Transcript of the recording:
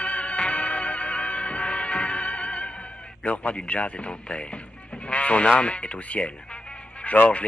Le roi du jazz est en terre. Son âme est au ciel. Georges.